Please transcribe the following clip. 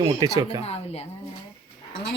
മുട്ടിച്ച് വെക്കാം. ആവില്ല അങ്ങനെ. അങ്ങനെ.